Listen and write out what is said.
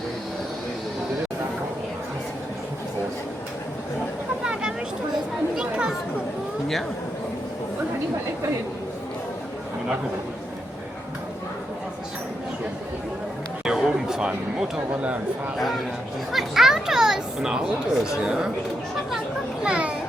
Papa, darf ich das Ding ausgucken? Ja. Hier oben fahren Motorroller und Fahrräder. Und Autos. Und Autos, ja. Papa, guck mal.